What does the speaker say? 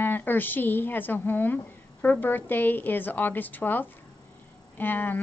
Or she has a home. Her birthday is August 12th. And